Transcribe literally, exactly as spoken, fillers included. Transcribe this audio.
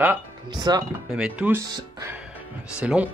Là, comme ça, on les met tous. C'est long.